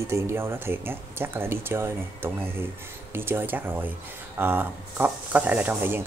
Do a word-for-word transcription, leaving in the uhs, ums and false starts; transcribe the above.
Tiền đi đâu đó thiệt á, chắc là đi chơi nè, tuần này thì đi chơi chắc rồi. À, có có thể là trong thời gian.